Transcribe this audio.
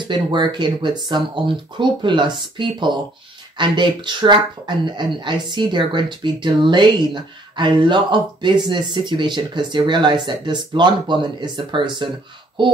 Been working with some unscrupulous people, and they trap, and I see they're going to be delaying a lot of business situation because they realize that this blonde woman is the person who